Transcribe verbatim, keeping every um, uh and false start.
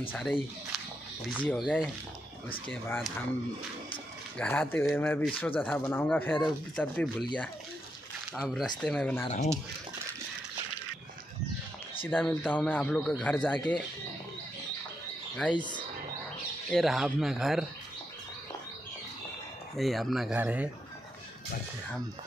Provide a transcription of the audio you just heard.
सारे ही बिजी हो गए। उसके बाद हम घर आते हुए मैं भी सोचा था बनाऊंगा, फिर तब भी भूल गया। अब रास्ते में बना रहा हूँ। सीधा मिलता हूँ मैं आप लोग के घर जाके। गाइस ये रहा अपना घर, ये अपना घर है। और फिर हम।